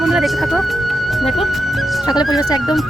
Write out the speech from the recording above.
বন্ধুরা দেখতে থাকো, দেখো সকালের পরিবেশটা একদম।